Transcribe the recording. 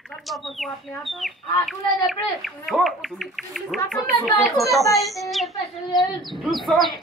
Lòt bò vant ou a plen atò? Ah, toule de plen. Ou mèt bay, ou mèt bay, fè cheri. Kisa?